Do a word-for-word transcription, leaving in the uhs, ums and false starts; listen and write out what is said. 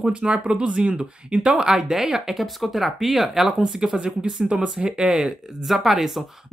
Continuar produzindo. Então, a ideia é que a psicoterapia ela consiga fazer com que os sintomas é, desapareçam.